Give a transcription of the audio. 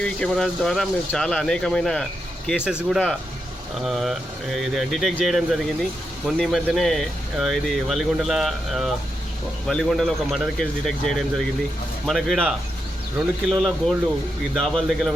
Cameras ద్వారా మేము చాలా అనేకమైన కేసెస్ కూడా ఇది డిటెక్ట్ చేయడం జరిగింది. మొన్న ఈ మధ్యనే ఇది వలిగొండలో ఒక murder case detect చేయడం జరిగింది. మనకి ఇక్కడ 2 కిలోల గోల్డ్ ఈ దాబాల దగ్గర.